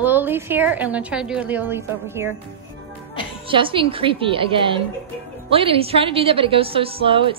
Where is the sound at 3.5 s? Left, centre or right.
Centre.